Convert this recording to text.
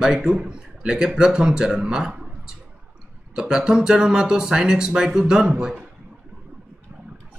By two, એટલે કે પ્રથમ ચરણમાં છે. તો પ્રથમ ચરણમાં તો sine x by two ધન હોય.